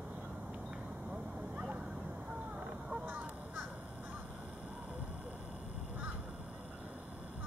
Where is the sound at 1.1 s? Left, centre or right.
Right.